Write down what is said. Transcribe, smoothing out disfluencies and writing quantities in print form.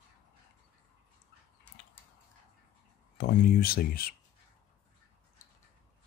But I'm going to use these.